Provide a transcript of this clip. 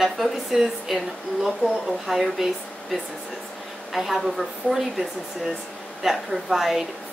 That focuses in local Ohio-based businesses. I have over 40 businesses that provide